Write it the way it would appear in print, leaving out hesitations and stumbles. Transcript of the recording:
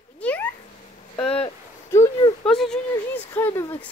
Junior? Junior, Bowser Jr., he's kind of